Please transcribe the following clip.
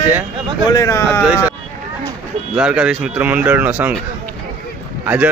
છે. આપ જોઈ શકો, દ્વારકાધીશ મિત્ર મંડળનો સંઘ હાજર.